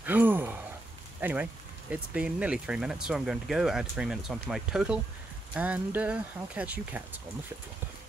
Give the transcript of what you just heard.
Anyway, it's been nearly 3 minutes, so I'm going to go add 3 minutes onto my total, and I'll catch you cats on the flip-flop.